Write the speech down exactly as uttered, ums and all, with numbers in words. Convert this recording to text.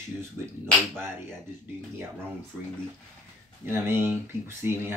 Issues with nobody. I just do me. I roam freely. You know what I mean? People see me.